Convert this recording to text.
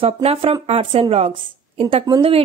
Swapna from Arts and Vlogs. ఇంతకుముందు.